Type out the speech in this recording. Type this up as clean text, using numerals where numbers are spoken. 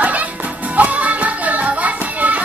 大きく回して。